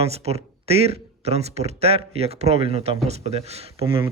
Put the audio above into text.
Транспортер, як правильно там, господи, по-моєму.